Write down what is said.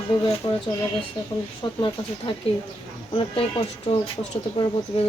আব্বু বিয়ে করে চলে গেছে, এখন সৎমার কাছে থাকি, অনেকটাই কষ্টতে পড়ে প্রতিবেদন।